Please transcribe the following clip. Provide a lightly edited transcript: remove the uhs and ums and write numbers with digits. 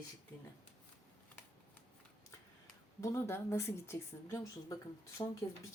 Değişikliğine. Bunu da nasıl gideceksiniz biliyor musunuz? Bakın son kez bir